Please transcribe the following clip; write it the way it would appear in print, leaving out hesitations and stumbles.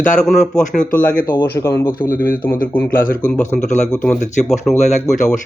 যদি আরো কোনো প্রশ্নের উত্তর লাগে তো অবশ্যই কমেন্ট বক্সে বলে দেবে যে তোমাদের কোন ক্লাসের কোন প্রশ্ন উত্তরটা লাগবে, তোমাদের যে প্রশ্নগুলো লাগবে এটা অবশ্যই।